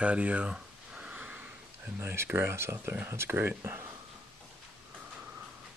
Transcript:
Patio and nice grass out there. That's great.